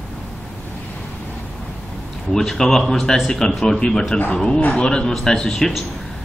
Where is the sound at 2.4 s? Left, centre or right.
Centre.